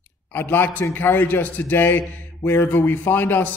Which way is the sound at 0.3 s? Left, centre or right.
Left.